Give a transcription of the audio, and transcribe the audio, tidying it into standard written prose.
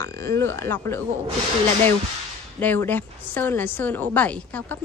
Lựa lọc lựa gỗ cực kỳ là đều, đều đẹp. Sơn là sơn O7 cao cấp.